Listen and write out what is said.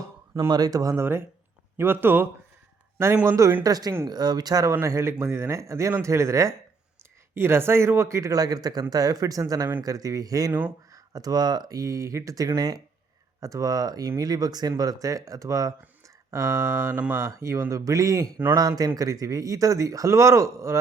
ನಮ್ಮ ರೈತ ಬಾಂಧವರೇ, ಇವತ್ತು ನಾನು ನಿಮಗೊಂದು ಇಂಟ್ರೆಸ್ಟಿಂಗ್ ವಿಚಾರವನ್ನು ಹೇಳಲಿಕ್ಕೆ ಬಂದಿದ್ದೇನೆ. ಅದೇನಂತ ಹೇಳಿದರೆ, ಈ ರಸ ಹೀರುವ ಕೀಟಗಳಾಗಿರ್ತಕ್ಕಂಥ ಎಫಿಡ್ಸ್ ಅಂತ ನಾವೇನು ಕರಿತೀವಿ, ಹೇನು ಅಥವಾ ಈ ಹಿಟ್ಟು ತಿಗಣೆ ಅಥವಾ ಈ ಮೀಲಿ ಬಗ್ಸ್ ಏನು ಬರುತ್ತೆ, ಅಥವಾ ನಮ್ಮ ಈ ಒಂದು ಬಿಳಿ ನೊಣ ಅಂತ ಏನು ಕರಿತೀವಿ, ಈ ಥರದ್ದು ಹಲವಾರು.